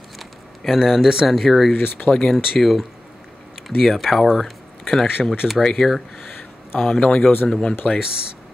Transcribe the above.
And then this end here, you just plug into the power connection, which is right here. It only goes into one place.